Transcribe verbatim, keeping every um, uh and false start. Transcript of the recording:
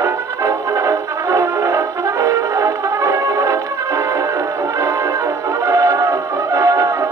(no speech)